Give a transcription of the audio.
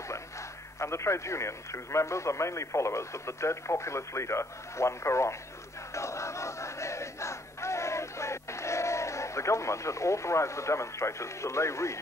And the trades unions, whose members are mainly followers of the dead populist leader, Juan Perón. The government had authorized the demonstrators to lay